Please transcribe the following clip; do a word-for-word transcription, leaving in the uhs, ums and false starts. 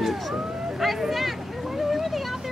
I said, where were they out there?